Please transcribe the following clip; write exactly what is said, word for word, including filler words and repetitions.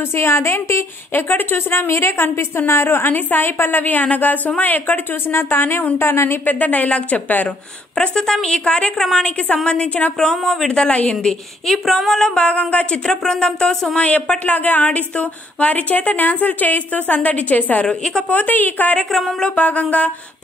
చూసి అదేంటి ఎక్కడ చూసినా మీరే కనిపిస్తున్నారు అని సాయి పల్లవి అనగా సుమ ఎక్కడ చూసినా తానే ఉంటానని పెద్ద డైలాగ్ చెప్పారు. ప్రస్తుతం ఈ కార్యక్రమానికి సంబంధించిన ప్రోమో విడుదలయ్యింది. ఈ ప్రోమోలో భాగంగా చిత్ర బృందంతో సుమ ఎప్పట్లాగే ఆడిస్తూ వారి చేత డ్యాన్సులు చేయిస్తూ సందడి చేశారు. ఇకపోతే ఈ కార్యక్రమంలో భాగంగా.